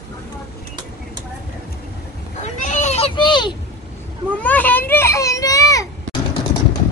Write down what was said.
Henry! Mama, Henry, Henry!